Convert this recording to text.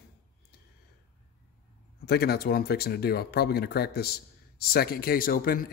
I'm thinking that's what I'm fixing to do. I'm probably going to crack this second case open